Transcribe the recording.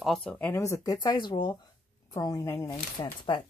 Also, and it was a good size roll for only 99 cents. But